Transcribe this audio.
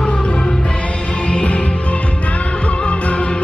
你，那可愛。